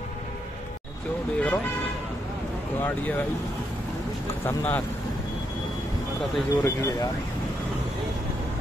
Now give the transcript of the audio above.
क्यों देख रहा हूँ गाड़ी है भाई खतरनाक, कतई जोर की है यार।